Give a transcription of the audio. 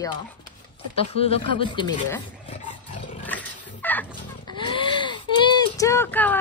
よ。ちょっとフードかぶってみる？超かわ